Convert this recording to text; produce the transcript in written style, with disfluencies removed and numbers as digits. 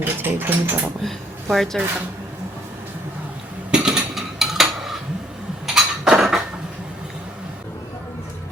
게 제일 재밌더라고요. 부활절당.